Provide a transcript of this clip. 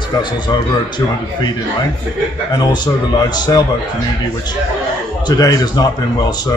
Vessels over 200 feet in length, and also the large sailboat community, which to date has not been well served.